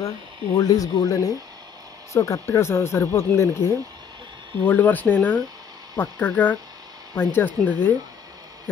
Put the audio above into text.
Old is gold అని. So కరెక్ట్గా సరిపోతుంది దీనికి. ఓల్డ్ వర్షన్ అయినా పక్కగా పనిచేస్తుంది ఇది.